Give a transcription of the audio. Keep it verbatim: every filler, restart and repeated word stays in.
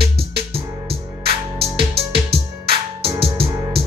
(no speech)